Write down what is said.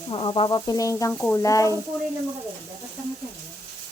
Oo, papapiliin kang kulay. Ito ang kulay na magaganda. Basta mo siya na lang.